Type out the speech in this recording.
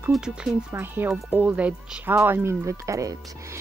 To cleanse my hair of all that gel. I mean, look at it.